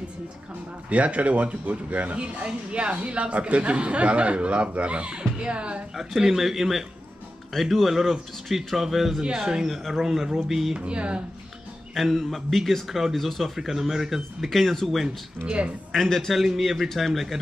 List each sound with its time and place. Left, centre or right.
0.8 s speech: right
5.9 s speech: centre
7.5 s speech: centre
7.9 s speech: centre
9.2 s speech: centre
10.8 s speech: right
11.9 s speech: centre
14.5 s speech: centre
15.4 s speech: right
15.9 s speech: centre